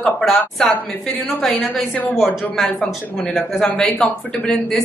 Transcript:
कपड़ा साथ में, फिर कहीं ना कहीं से वो wardrobe malfunction होने लगता है। So I'm very comfortable in this.